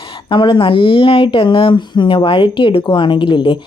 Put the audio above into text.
നമ്മൾ നന്നായിട്ടങ്ങ് വഴറ്റിയെടുക്കുവാണെങ്കിലില്ലേ.